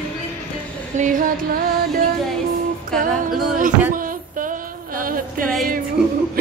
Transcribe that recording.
Lihatlah dan guys, sekarang lu lihat mata hatimu.